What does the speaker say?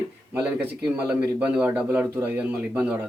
మళ్ళీ వెనక చిక్కి మళ్ళీ మీరు ఇబ్బంది డబ్బులు అడుగుతారు అది అని మళ్ళీ ఇబ్బంది పడదు.